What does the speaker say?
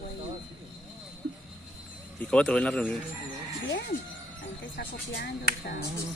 ¿Y cómo te fue en la reunión? Bien, la gente está copiando, está.